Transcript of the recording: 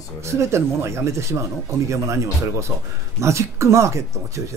全てのものはやめてしまうの。コミケも何もそれこそマジックマーケットも中止。